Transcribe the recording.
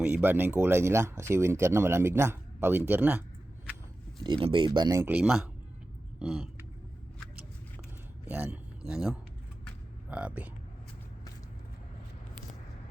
Iba na yung kulay nila kasi winter na, malamig na. Pa-winter na. Hindi na ba iba na yung klima. Yan. Yan yo. Grabe.